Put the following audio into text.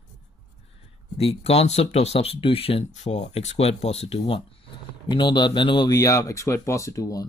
The concept of substitution for x squared positive 1. We know that whenever we have x squared positive 1,